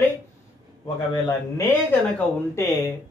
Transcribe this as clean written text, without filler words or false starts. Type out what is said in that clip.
ఒకవేళ నే గనక ఉంటే.